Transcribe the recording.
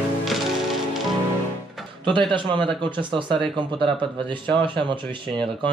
Tutaj też mamy taką czystą serię komputera P28, oczywiście nie do końca.